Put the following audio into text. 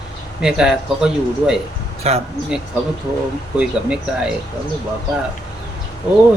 แม่กายเขาก็อยู่ด้วย ครับ แม่เขาก็โทรคุยกับแม่กายเขาเลยบอกว่า โอ้